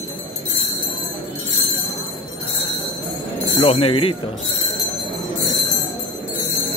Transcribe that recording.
Los negritos.